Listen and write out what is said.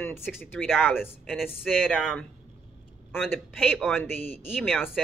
$63, and it said on the paper, on the email, said.